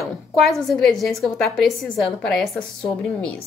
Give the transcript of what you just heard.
Quais os ingredientes que eu vou estar precisando para essa sobremesa?